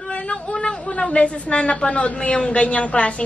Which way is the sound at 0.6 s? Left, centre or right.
Left.